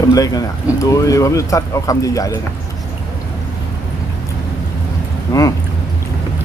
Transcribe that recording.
คำเล็กนะเนี่ยดูดิผมจะซัดเอาคำใหญ่ๆเลยเนี่ย